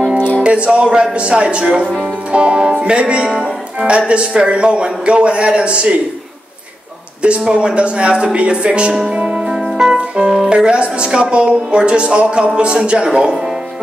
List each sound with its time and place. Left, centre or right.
0.4 s a woman's voice: right
7.2 s a woman's voice: right
8.9 s speech: centre
9.5 s music: centre
10.5 s a woman's voice: right